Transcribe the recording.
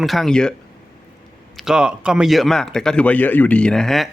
อนข้างเยอะ ก็ไม่เยอะมากแต่ก็ถือว่าเยอะอยู่ดีนะฮะ